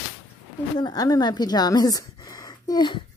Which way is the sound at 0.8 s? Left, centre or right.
Centre.